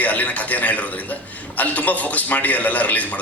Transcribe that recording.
ಅಲ್ಲಿನ ಕಥೆಯನ್ನು ಹೇಳಿರೋದ್ರಿಂದ ಅಲ್ಲಿ ತುಂಬ ಫೋಕಸ್ ಮಾಡಿ ಅಲ್ಲೆಲ್ಲ ರಿಲೀಸ್.